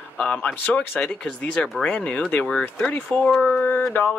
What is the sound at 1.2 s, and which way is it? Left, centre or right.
Speech, centre.